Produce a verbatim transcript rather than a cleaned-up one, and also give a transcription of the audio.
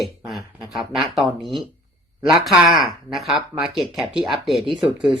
มานะครับณตอนนี้ ราคานะครับ Market Cap ที่อัปเดตที่สุดคือ